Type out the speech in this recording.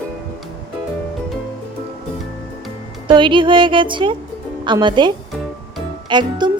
তৈরি হয়ে গেছে আমাদের একদম।